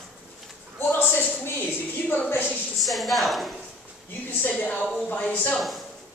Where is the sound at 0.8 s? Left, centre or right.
Left.